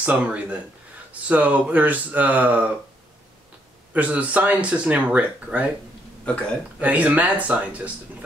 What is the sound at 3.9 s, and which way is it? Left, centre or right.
Speech, centre.